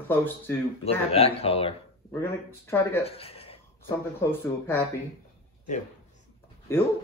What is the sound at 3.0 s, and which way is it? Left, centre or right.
Speech, centre.